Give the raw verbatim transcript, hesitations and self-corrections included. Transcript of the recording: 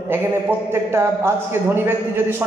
এখানে প্রত্যেকটা আজকে ধনী ব্যক্তি যদি।